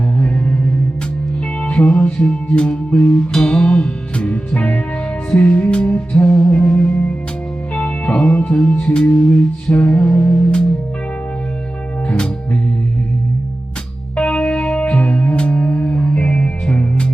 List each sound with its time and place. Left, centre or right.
0.2 s music: left
1.6 s music: left
3.2 s music: left
14.2 s music: left